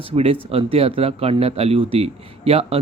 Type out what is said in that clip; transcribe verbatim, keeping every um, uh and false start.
वेळेस अंत्ययात्रा काढण्यात आली होती. या.